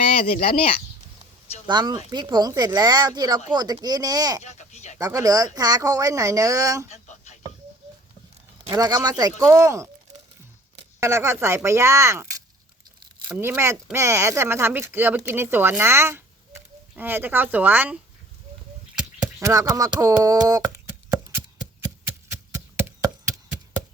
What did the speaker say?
แม่เสร็จแล้วเนี่ย ตำพริกผงเสร็จแล้วที่เราโค่ตะกี้นี้ เราก็เหลือคาโคกไว้หน่อยนึง แล้วเราก็มาใส่กุ้ง แล้วเราก็ใส่ไปย่าง วันนี้แม่จะมาทำพริกเกลือไปกินในสวนนะ แม่จะเข้าสวน แล้วเราก็มาโขก